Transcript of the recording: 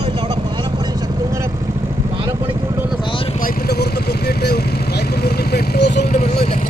അവിടെ പാലപ്പണി ശക്തികുളങ്ങര പാലപ്പണിക്ക് കൊണ്ടുവന്ന സാധനം പൈപ്പിന്റെ പുറത്ത് പൊക്കിയിട്ട് പൈപ്പ് മുറിഞ്ഞിപ്പോൾ 8 ദിവസം കൊണ്ട് വെള്ളമില്ല.